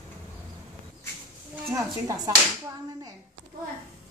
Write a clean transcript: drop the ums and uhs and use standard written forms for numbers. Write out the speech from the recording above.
Nah, sing kasar kuang nenen.